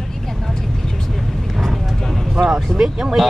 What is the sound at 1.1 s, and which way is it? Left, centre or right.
Vehicle, centre.